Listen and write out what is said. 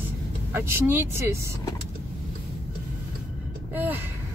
Очнитесь. Эх.